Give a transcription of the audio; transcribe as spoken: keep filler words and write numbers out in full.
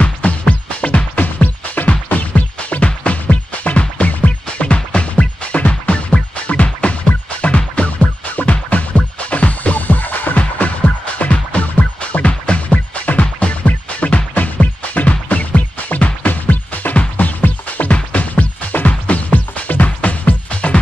(no speech)